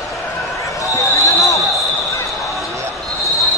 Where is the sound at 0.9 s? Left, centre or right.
Left.